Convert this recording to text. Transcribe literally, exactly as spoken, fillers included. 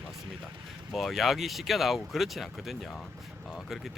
많습니다. 뭐 약이 씻겨 나오고 그렇진 않거든요. 어, 그렇기